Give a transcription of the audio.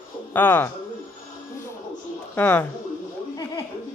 啊。啊。